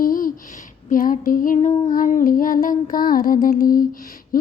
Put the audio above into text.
ಪ್ಯಾಟೆ ಹೆಣ್ಣು ಹಳ್ಳಿ ಅಲಂಕಾರದಲ್ಲಿ.